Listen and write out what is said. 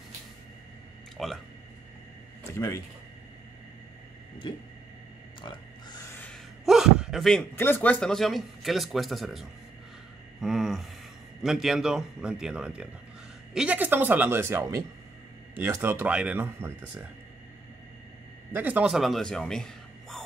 Hola. Aquí me vi. ¿Sí? Hola. En fin, ¿qué les cuesta, no, Xiaomi? ¿Qué les cuesta hacer eso? No entiendo, no entiendo, no entiendo. Y ya que estamos hablando de Xiaomi, y ya está otro aire, ¿no? Maldita sea. Ya que estamos hablando de Xiaomi.